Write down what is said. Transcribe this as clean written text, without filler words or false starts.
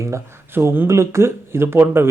so உங்களுக்கு இது போன்ற